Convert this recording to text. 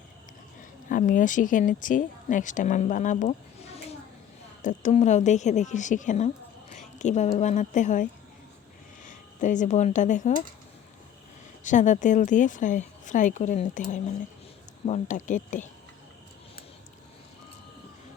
আমিও শিখে নিচ্ছি, নেক্সট টাইম আমি বানাবো। তো তোমরাও দেখে দেখে শিখে নাও কীভাবে বানাতে হয়। তো এই যে বনটা দেখো, সাদা তেল দিয়ে ফ্রাই ফ্রাই করে নিতে হয়, মানে বনটা কেটে।